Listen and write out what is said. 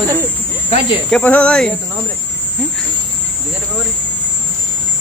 Cache. ¿Qué pasó, Dai? ¿Tu nombre? Dile, por favor.